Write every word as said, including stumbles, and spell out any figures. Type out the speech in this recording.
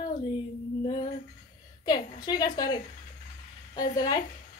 Okay, I'll show you guys got it. Is it right?